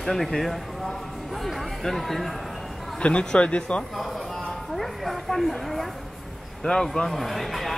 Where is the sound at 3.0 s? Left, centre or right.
Left.